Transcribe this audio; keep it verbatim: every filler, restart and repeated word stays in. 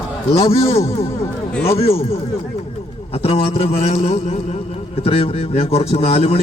Love you, love you. അത്ര മാത്രമേ പറയാനുള്ളൂ. ഇത്രയും ഞാൻ കുറച്ച് നാല് മണി.